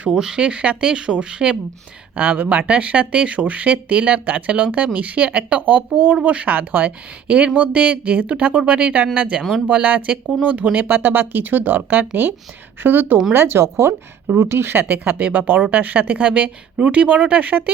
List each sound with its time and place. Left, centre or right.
0.1 s speech: centre
2.1 s speech: right
7.3 s speech: right
10.8 s speech: right
13.3 s speech: right
15.2 s speech: right